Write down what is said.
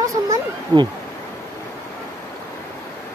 सम्म।